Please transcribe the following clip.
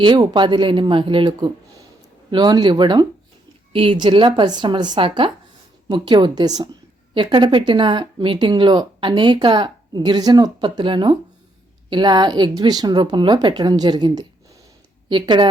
ఏ ఉపాధి లేని మహిళలకు లోన్లు ఇవ్వడం ఈ జిల్లా పరిశ్రమల శాఖ ముఖ్య ఉద్దేశం. ఎక్కడ పెట్టిన మీటింగ్లో అనేక గిరిజన ఉత్పత్తులను ఇలా ఎగ్జిబిషన్ రూపంలో పెట్టడం జరిగింది. ఇక్కడ.